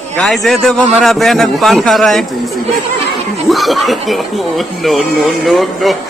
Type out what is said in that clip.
Guys ये देखो हमारा बहन अभी पान खा रहा है। No, no, no, no.